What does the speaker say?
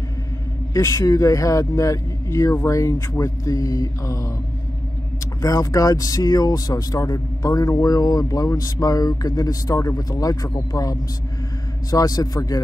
issue they had in that year range with the valve guide seal, so it started burning oil and blowing smoke, and then it started with electrical problems. So I said, forget